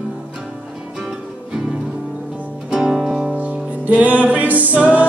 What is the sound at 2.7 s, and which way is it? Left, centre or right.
Music, centre.